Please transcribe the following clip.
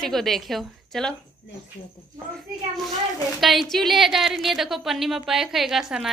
को देखे हो, चलो। कैंची ले जा रही है, देखो पन्नी में पैक है सना।